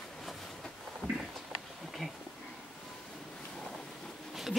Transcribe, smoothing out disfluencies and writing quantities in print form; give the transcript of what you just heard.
Okay.